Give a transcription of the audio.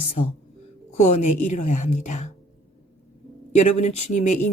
구원에 이르러야 합니다. 여러분은 주님의